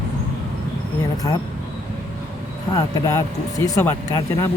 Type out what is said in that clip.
นี่นะครับ ท่ากระดานกุศรีสวัสดิ์กาญจนบุ